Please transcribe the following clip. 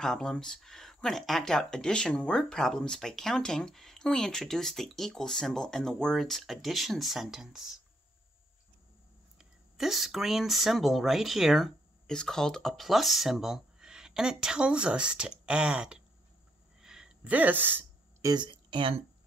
Problems. We're going to act out addition word problems by counting, and we introduce the equal symbol and the words addition sentence. This green symbol right here is called a plus symbol, and it tells us to add. This is an